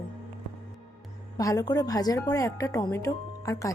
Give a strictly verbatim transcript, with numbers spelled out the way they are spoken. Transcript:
ভালো করে ভাজার পরে একটা টমেটো আর কাঁচা।